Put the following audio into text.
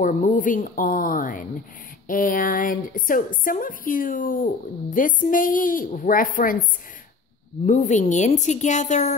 Or moving on. And so some of you, this may reference moving in together.